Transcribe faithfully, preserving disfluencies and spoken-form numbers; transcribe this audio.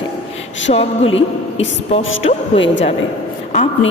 সবগুলি স্পষ্ট হয়ে যাবে। আপনি।